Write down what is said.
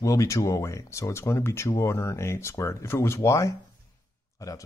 will be 208. So it's going to be 208 squared. If it was y, I'd have to